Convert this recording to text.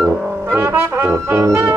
(no speech)